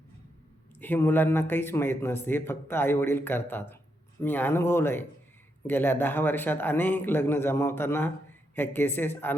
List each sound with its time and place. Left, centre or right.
0.8 s a man's voice: centre